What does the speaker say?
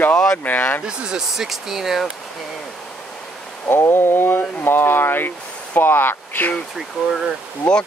God, man. This is a 16-ounce can. Oh 1, my 2, fuck. 2 3/4. Look.